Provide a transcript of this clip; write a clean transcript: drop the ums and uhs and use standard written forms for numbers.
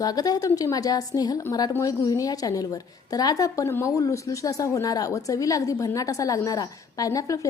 स्वागत आहे तुमचे माझ्या स्नेहल मराठमोळी गृहिणी या चॅनेलवर. तर आज आपण मऊ लुसलुशीत असा होणारा व चवीला अगदी भन्नाट असा लागणारा पायनॅपल.